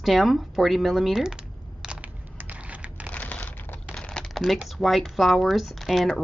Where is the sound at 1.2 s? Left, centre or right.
Centre.